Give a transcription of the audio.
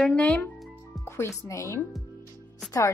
Username, quiz name, start.